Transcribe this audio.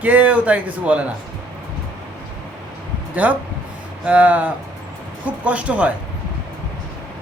কেউ তাকে কিছু বলে না। যাই হোক, খুব কষ্ট হয়।